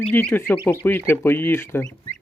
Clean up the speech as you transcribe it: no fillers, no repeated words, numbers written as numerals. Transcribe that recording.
Йдіть ось попийте, поїжте.